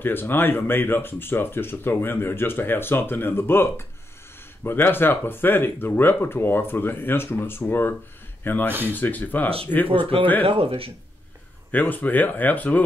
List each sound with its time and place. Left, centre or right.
0.0 s speech: left
11.7 s speech: left